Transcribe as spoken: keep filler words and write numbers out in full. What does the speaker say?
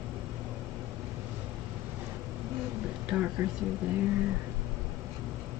A little bit darker through there.